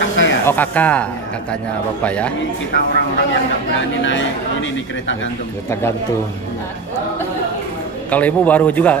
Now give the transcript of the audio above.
Saya. Oh, kakaknya Bapak ya. Ini kita orang-orang yang nggak berani naik ini nih kereta gantung. Kereta gantung. Kalau Ibu baru juga?